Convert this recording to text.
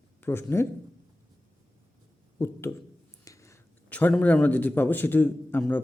প্রশ্নের উত্তর। 6 নম্বরে আমরা যেটি পাবো সেটি আমরা।